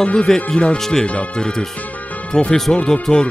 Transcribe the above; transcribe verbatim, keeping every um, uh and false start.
Ve inançlı evlatlarıdır. Profesör Doktor.